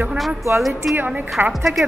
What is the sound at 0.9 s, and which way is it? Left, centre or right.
Speech, right.